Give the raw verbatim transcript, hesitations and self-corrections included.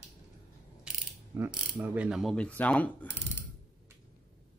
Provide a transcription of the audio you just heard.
Ừ, mô bên là mô bên sóng.